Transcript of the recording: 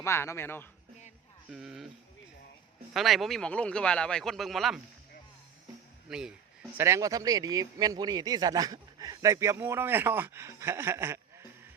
มาเนาะแม่เนาะ แม่นค่ะ ทางในบ่มีหม่องลงคือว่าละไว้คนเบิ่งหมอลำนี่ แสดงว่าทำเลดีแม่นผู้นี้ที่สัตว์นะ ได้เปรียบหมู่เนาะแม่เนาะ